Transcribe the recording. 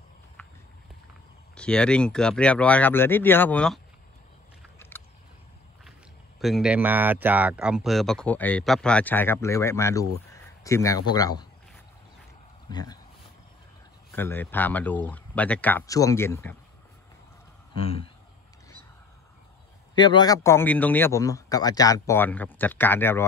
เคลียร์ริงเกือบเรียบร้อยครับเหลือนิดเดียวครับผมเนาะ เพิ่งได้มาจากอำเภอพระพลาชัยครับเลยแวะมาดูทีมงานของพวกเรา นะฮะ ก็เลยพามาดูบรรยากาศช่วงเย็นครับ เรียบร้อยครับกองดินตรงนี้ครับผมเนาะกับอาจารย์ปอนครับจัดการเรียบร้อย